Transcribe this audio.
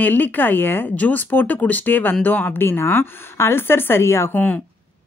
நெல்லிக்காயை ஜூஸ் போட்டு குடிச்சிட்டே வந்தோம் அப்படின்னா அல்சர் சரியாகும்.